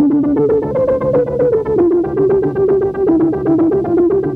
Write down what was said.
(no speech)